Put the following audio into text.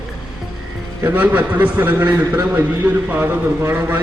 എന്നാൽ മറ്റുള്ള സ്ഥലങ്ങളിൽ ഇത്ര വലിയൊരു പാത നിർമ്മാണവുമായി.